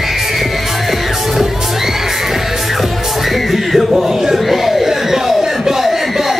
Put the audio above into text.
Tempo, tempo, tempo, tempo.